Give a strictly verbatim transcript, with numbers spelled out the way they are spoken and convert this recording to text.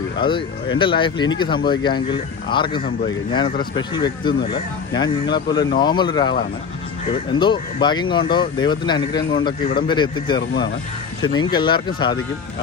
അത് എന്റെ ലൈഫിൽ എനിക്ക് സംഭവിക്കാമെങ്കിൽ ആർക്കും സംഭവിക്കാം. ഞാൻ അത്ര സ്പെഷ്യൽ വ്യക്തിയൊന്നുമല്ല, ഞാൻ നിങ്ങളെപ്പോലെ നോർമൽ ഒരാളാണ്. എന്തോ ഭാഗ്യം കൊണ്ടോ ദൈവത്തിന്റെ അനുഗ്രഹം കൊണ്ടൊക്കെ ഇവിടം വരെ എത്തിച്ചേർന്നതാണ്. പക്ഷെ നിങ്ങൾക്ക് എല്ലാവർക്കും സാധിക്കും.